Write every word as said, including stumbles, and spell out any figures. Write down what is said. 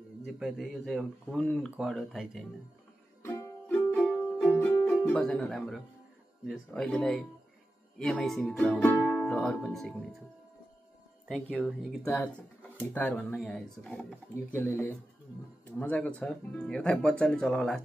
जे पायो त्यही। यो चाहिँ अब कुन कर्ड हो थाहै छैन, बजेन राम्रो। यस अहिलेलाई एमै सीमित रहौँ र अरू पनि सिक्नेछु। Thank you. Yo guitar guitar भन्न यहाँ आएछु, युकेलेले मजाको छ, एउटा बच्चाले चलाउला।